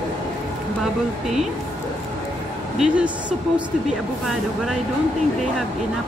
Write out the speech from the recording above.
Bubble tea. This is supposed to be avocado, but I don't think they have enough.